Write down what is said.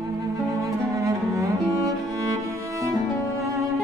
(no speech)